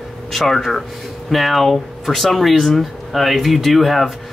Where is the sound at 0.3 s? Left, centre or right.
Centre.